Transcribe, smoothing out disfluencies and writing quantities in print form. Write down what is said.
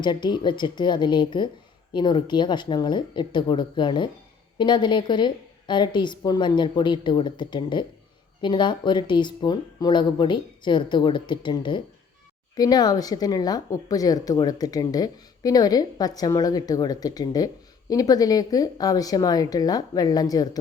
ചട്ടി വെച്ചിട്ട് അതിലേക്ക് ഈ നുറുക്കിയ കഷ്ണങ്ങൾ ഇട്ട് കൊടുക്കുകയാണ്. പിന്നെ അതിലേക്കൊരു അര ടീസ്പൂൺ മഞ്ഞൾപ്പൊടി ഇട്ട് കൊടുത്തിട്ടുണ്ട്. പിന്നെ ഇതാ ഒരു ടീസ്പൂൺ മുളക് പൊടി ചേർത്ത് കൊടുത്തിട്ടുണ്ട്. പിന്നെ ആവശ്യത്തിനുള്ള ഉപ്പ് ചേർത്ത് കൊടുത്തിട്ടുണ്ട്. പിന്നെ ഒരു പച്ചമുളക് ഇട്ട് കൊടുത്തിട്ടുണ്ട്. ഇനിയിപ്പോൾ ഇതിലേക്ക് ആവശ്യമായിട്ടുള്ള വെള്ളം ചേർത്ത്.